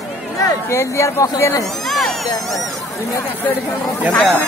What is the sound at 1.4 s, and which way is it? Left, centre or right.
Speech, left.